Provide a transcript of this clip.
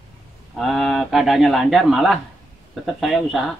Keadaannya lancar, malah tetap saya usaha.